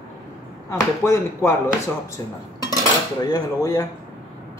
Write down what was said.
Aunque pueden licuarlo, eso es opcional, ¿verdad? Pero yo se lo voy a